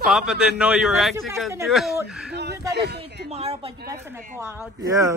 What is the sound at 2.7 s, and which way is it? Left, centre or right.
Speech, right.